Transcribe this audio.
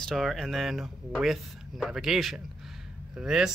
Star, and then with navigation. This